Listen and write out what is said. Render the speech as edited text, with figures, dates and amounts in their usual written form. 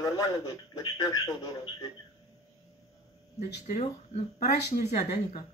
Нормально будет. До 4 часов должен успеть. До 4? Ну, пораньше нельзя, да, никак?